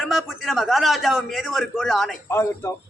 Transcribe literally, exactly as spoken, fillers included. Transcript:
தர்மபுத்திர மகாராஜாவின் மீது ஒரு கோல் ஆணை. ஆகட்டும்.